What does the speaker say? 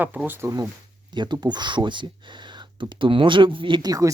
Просто, ну, я тупо в шоці. Тобто, може, в якихось.